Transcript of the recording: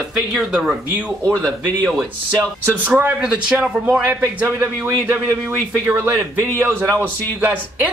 The figure, the review, or the video itself. Subscribe to the channel for more epic WWE and WWE figure related videos, and I will see you guys in